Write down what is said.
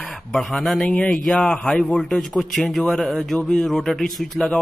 बढ़ाना नहीं है या हाई वोल्टेज को चेंज ओवर जो भी रोटरी स्विच लगा।